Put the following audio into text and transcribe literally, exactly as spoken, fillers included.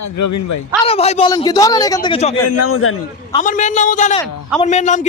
রবিন ভাই। আরে ভাই, বলেন কি! ধরেন এখান থেকে চকলেট। মেয়ের নামও জানি। আমার মেয়ের নামও জানেন? আমার মেয়ের নাম কি?